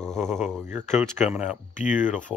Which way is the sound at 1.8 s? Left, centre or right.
Left.